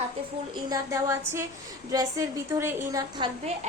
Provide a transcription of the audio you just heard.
সাথে ফুল ইনার দেওয়া আছে, ড্রেসের ভিতরে ইনার থাকবে।